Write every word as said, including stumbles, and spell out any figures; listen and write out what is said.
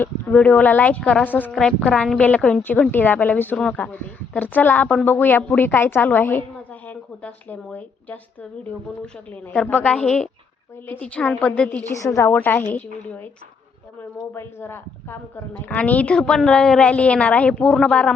व्हिडिओला लाईक करा, सबस्क्राईब करा आणि बेल आयकॉनची घंटी दाबायला विसरू नका. तर चला, आपण बघूया पुढे काय चालू आहे. माझा हँग होत असल्यामुळे जास्त व्हिडिओ बनवू शकले नाही. तर बघा, हे किती छान पद्धतीची सजावट आहे. व्हिडिओ आहेत, त्यामुळे मोबाईल जरा काम करणार. आणि इथं पण रॅली येणार आहे पूर्ण बारा.